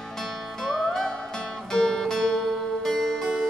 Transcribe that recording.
(no speech)